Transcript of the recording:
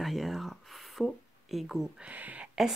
Derrière, Fuego.